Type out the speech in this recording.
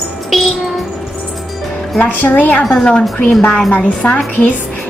ปิ้ง Luxury Abalone Cream by Marisa Kiss.